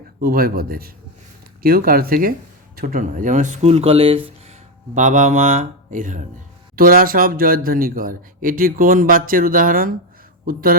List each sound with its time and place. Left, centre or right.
0.2 s speech: right